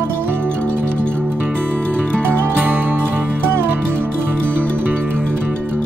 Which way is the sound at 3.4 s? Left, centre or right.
Right.